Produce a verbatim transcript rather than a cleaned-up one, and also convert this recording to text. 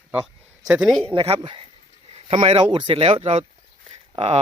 เนาะเสร็จทีนี้นะครับ ทำไมเราอุดเสร็จแล้วเรา